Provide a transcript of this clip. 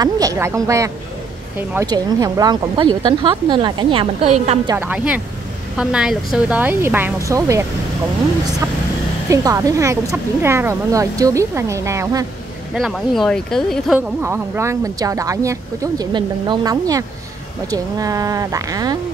Đánh gậy lại con ve. Thì mọi chuyện thì Hồng Loan cũng có dự tính hết nên là cả nhà mình cứ yên tâm chờ đợi ha. Hôm nay luật sư tới thì bàn một số việc, cũng sắp phiên tòa thứ hai cũng sắp diễn ra rồi mọi người, chưa biết là ngày nào ha. Nên là mọi người cứ yêu thương ủng hộ Hồng Loan, mình chờ đợi nha. Cô chú anh chị mình đừng nôn nóng nha. Mọi chuyện đã.